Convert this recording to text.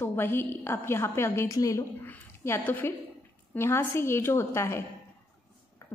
तो वही आप यहाँ पे अगेन ले लो, या तो फिर यहाँ से ये जो होता है।